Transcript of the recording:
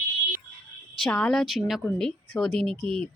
చాలా చిన్న కుండీ. సో దీనికి